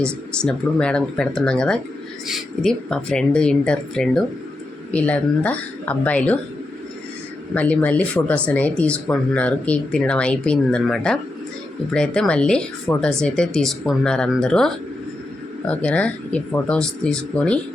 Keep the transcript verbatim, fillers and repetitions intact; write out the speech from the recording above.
చేసినప్పుడు మేడంకి పెడుతున్నాం కదా. ఇది మా friend, inter friend. వీళ్ళంతా అబ్బాయిలు. మళ్ళీ మళ్ళీ ఫొటోస్ అనేవి తీసుకుంటున్నారు. కేక్ తినడం అయిపోయిందనమాట. ఇప్పుడైతే మళ్ళీ ఫొటోస్ అయితే తీసుకుంటున్నారు అందరూ. ఓకేనా? ఈ ఫొటోస్ తీసుకొని.